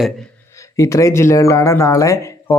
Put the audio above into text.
ഇത്രയും ജില്ലകളിലാണ് നാളെ.